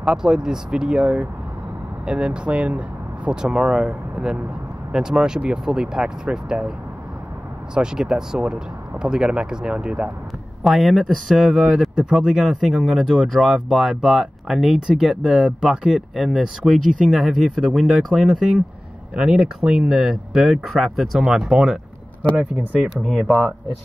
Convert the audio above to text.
Upload this video and then plan for tomorrow, and then tomorrow should be a fully packed thrift day. So I should get that sorted. I'll probably go to Macca's now and do that. I am at the servo. They're probably going to think I'm going to do a drive-by, but I need to get the bucket and the squeegee thing they have here for the window cleaner thing. And I need to clean the bird crap that's on my bonnet. I don't know if you can see it from here, but it's